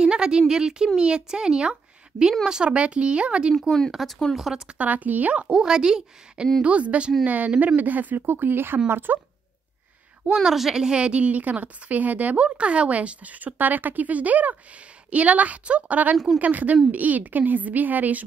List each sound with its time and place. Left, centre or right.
0.0 s a woman's voice: centre
3.9 s speech: centre
4.7 s a woman's voice: right; by 6.5 s centre
6.6 s a woman's voice: right
10.3 s a woman's voice: centre; by 18.2 s right